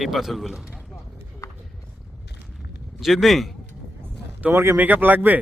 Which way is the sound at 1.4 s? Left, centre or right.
Left.